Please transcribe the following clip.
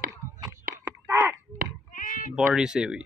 Body से हुई।